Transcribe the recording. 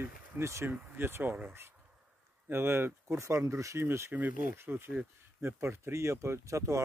100 vjeçare është. Edhe kurrfarë ndryshime s'kemi bo kështu që me përtri apo qato.